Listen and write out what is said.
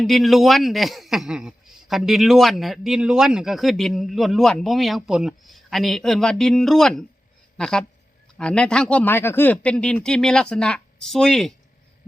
ดินล้วนเด้ คันดินล้วนนะดินล้วนก็คือดินล้วนๆบ่มีหยังปนอันนี้เอิ้นว่าดินร่วน นะครับ ในทางความหมายก็คือเป็นดินที่มีลักษณะซุย